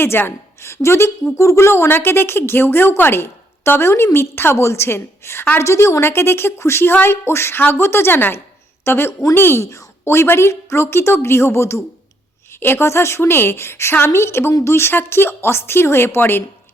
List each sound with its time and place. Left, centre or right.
0.0 s a woman's voice: left
5.6 s a woman's voice: left
12.5 s a woman's voice: left
12.8 s a woman's voice: left